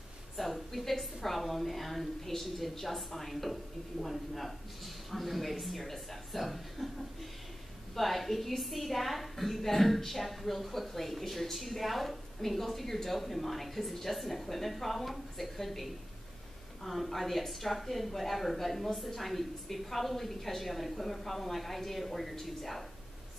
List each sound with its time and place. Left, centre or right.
0.4 s a woman's voice: centre
7.9 s a woman's voice: centre